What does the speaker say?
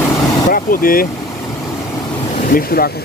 Para poder misturar com